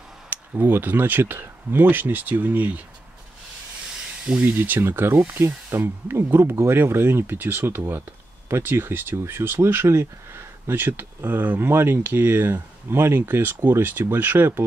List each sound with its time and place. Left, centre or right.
0.3 s speech: right
4.4 s speech: right